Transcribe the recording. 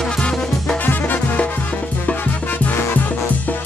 (no speech)